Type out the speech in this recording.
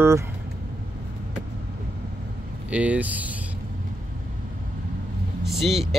Is CA.